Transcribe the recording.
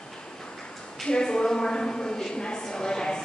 Here's a little more completed nest like I